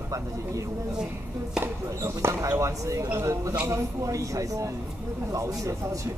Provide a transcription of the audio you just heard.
办这些业务的，对，而不像台湾是一个就是不知道是福利还是保险。